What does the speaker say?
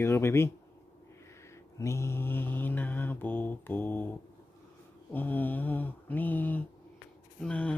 Baby. Nina Bobo. Oh, Nina.